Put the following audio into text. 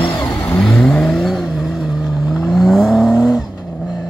(no speech)